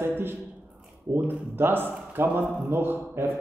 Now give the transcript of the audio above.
Und das kann man noch